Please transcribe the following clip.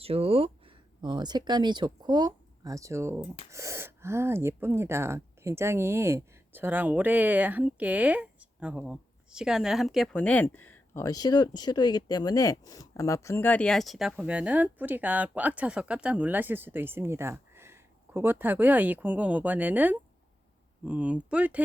아주 색감이 좋고 아주 예쁩니다. 굉장히 저랑 오래 함께 시간을 함께 보낸 슈도이기 때문에 아마 분갈이 하시다 보면은 뿌리가 꽉 차서 깜짝 놀라실 수도 있습니다. 그것하고요. 이 005번에는 뿔.